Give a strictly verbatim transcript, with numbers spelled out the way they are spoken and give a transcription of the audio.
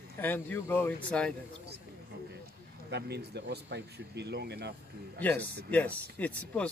And you go inside and speak. Okay. That means the hose pipe should be long enough to access Yes, the greenhouse. Yes. It's supposed.